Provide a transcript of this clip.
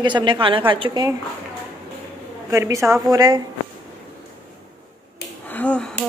सबने खाना खा चुके हैं, घर भी साफ़ हो रहा है।